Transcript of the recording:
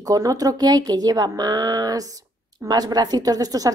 Con otro que hay que lleva más bracitos de estos.